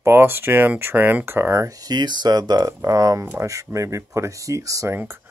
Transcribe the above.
Boss Jan Trancart, he said that I should maybe put a heat sink